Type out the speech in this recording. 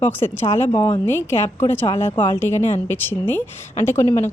Box చాలా బాగుంది. Cap కూడా చాలా క్వాలిటీగానే అనిపించింది. అంటే కొన్ని మనకు.